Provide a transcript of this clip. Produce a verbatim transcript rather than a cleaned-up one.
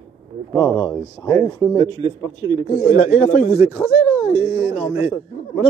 Non, non, c'est un ouf le mec. Là, tu le laisses partir, il est comme ça. Et il a, il a failli vous écraser là. Et, non mais. Moi,